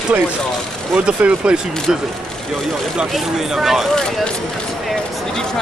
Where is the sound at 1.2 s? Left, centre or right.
Right.